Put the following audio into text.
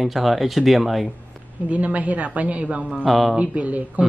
Tsaka HDMI. Hindi na mahirapan yung ibang mga bibili. Kung